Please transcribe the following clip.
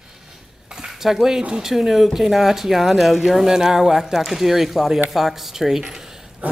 Tagwe Ditunu Kenatiano, Yerman Arawak Dakadiri, Claudia Foxtree.